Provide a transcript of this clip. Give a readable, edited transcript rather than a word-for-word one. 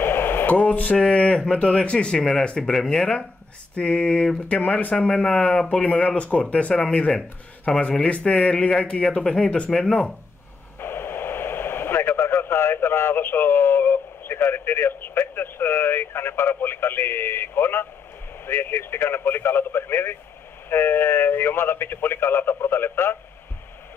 Coach, με το δεξί σήμερα στην πρεμιέρα και μάλιστα με ένα πολύ μεγάλο σκορ, 4-0. Θα μας μιλήσετε λιγάκι για το παιχνίδι το σημερινό; Ναι, καταρχάς θα ήθελα να δώσω συγχαρητήρια στους παίκτες. Είχαν πάρα πολύ καλή εικόνα, διαχειριστήκανε πολύ καλά το παιχνίδι. Η ομάδα μπήκε πολύ καλά από τα πρώτα λεπτά.